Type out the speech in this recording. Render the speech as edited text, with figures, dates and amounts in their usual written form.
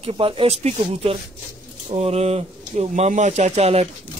के पास SP कबूतर और मामा चाचा वाला।